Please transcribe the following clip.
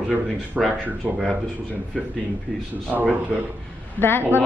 Everything's fractured so bad. This was in 15 pieces, so it took That little